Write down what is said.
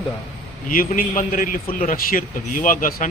Evening ಬಂದರೆ ಇಲ್ಲಿ full rush ಇರ್ತದೆ. ಇವಾಗ.